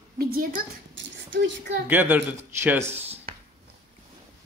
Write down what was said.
Где тут штучка? Gather the chess.